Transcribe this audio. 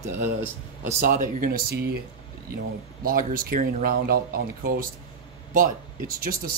A saw that you're going to see, you know, loggers carrying around out on the coast, but it's just a